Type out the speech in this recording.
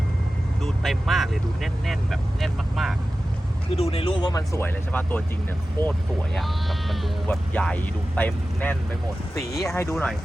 ดูเต็มมากเลยดูแน่น ๆ แบบแน่นมาก ๆ คือดูในรูปว่ามันสวยเลยใช่ปะตัวจริงเนี่ยโคตรสวยอะแบบมันดูแบบใหญ่ดูเต็มแน่นไปหมด สีให้ดูหน่อย